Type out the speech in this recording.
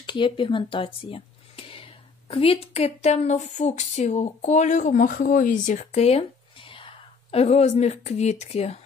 Є пігментація. Квітки темно-фуксієвого кольору, махрові зірки. Розмір квітки.